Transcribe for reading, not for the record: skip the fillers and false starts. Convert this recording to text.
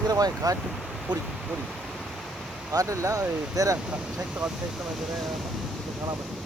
ഭയങ്കരമായ കാറ്റും പൊടി പൊടി കാറ്റല്ല, ഈ തിര, അതിശക്തമായ തിര കാരണം ഇത് കാണാൻ പറ്റില്ല.